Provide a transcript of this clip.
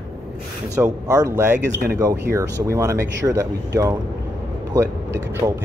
And so our leg is going to go here, so we want to make sure that we don't put the control panel.